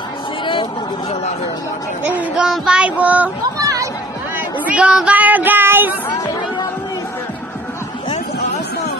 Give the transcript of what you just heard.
This is going viral. This is going viral, guys. That's awesome.